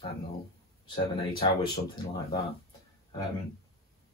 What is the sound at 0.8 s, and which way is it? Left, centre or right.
Speech, centre.